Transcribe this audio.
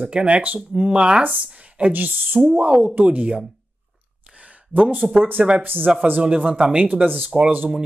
Que é anexo, mas é de sua autoria. Vamos supor que você vai precisar fazer um levantamento das escolas do município.